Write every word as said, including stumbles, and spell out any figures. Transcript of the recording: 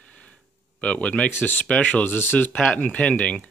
But what makes this special is this is patent pending.